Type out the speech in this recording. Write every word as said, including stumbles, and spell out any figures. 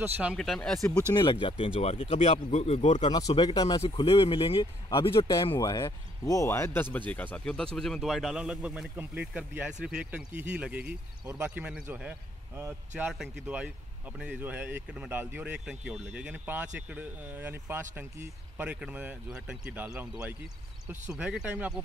जो शाम के टाइम ऐसे बुचने लग जाते हैं ज्वार के। कभी आप गौर करना, सुबह के टाइम ऐसे खुले हुए मिलेंगे। अभी जो टाइम हुआ है वो हुआ है दस बजे का साथियों। दस बजे मैं दवाई डाला हूँ, लगभग मैंने कंप्लीट कर दिया है, सिर्फ एक टंकी ही लगेगी और बाकी मैंने जो है चार टंकी दवाई अपने जो है एकड़ में डाल दी और एक टंकी और लगेगी, यानी पाँच एकड़ यानी पाँच टंकी पर एकड़ में जो है टंकी डाल रहा हूँ दवाई की। तो सुबह के टाइम में आपको।